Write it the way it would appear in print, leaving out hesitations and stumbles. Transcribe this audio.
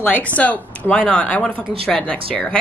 like, so why not? I want to fucking shred next year, okay?